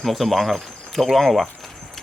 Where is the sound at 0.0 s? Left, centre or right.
Centre.